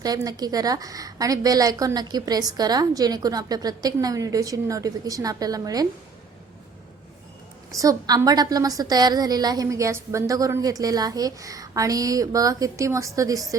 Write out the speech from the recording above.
Subscribe नक्की करा आणि बेल आयकॉन नक्की प्रेस करा, जेणेकरून आपल्या प्रत्येक नवीन व्हिडिओची नोटिफिकेशन आपल्याला मिळेल. सो आंबट आपलं मस्त तयार झालेलं आहे. मी गॅस बंद करून घेतलेला आहे आणि बघा किती मस्त दिसते.